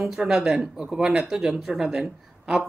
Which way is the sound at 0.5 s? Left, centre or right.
Centre.